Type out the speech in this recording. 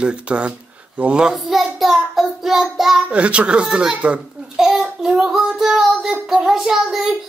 Özdilek'ten. Yolla. Özdilek'ten, Özdilek'ten. En çok Özdilek'ten. Robotör aldık, garaj aldık.